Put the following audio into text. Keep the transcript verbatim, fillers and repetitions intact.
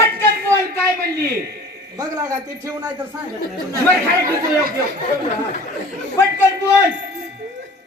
पटकन बोल, काय म्हणली? बघ लागा, ते ठेवू नाही तर सांगत नाही. बरं, काय तुझं योग्य. पटकन बोल.